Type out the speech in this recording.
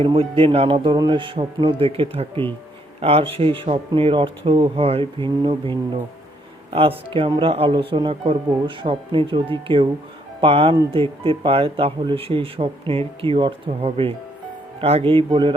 মধ্যে নানা ধরনের স্বপ্ন দেখে থাকি, আর সেই স্বপ্নের অর্থও হয় ভিন্ন ভিন্ন। আজকে আমরা আলোচনা করব স্বপ্নে যদি কেউ পান দেখতে পায় তাহলে সেই স্বপ্নের কী অর্থ হবে। আগেই বলে।